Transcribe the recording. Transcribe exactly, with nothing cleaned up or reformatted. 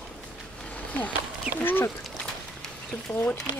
Hier, gib ein Stück. Stück Brot hier.